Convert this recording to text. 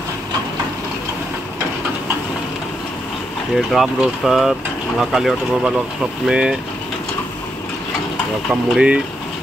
ये drum roaster Mahakali automobile workshop में आपका मुड़ी।